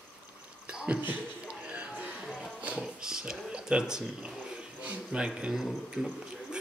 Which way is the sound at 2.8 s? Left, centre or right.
Centre.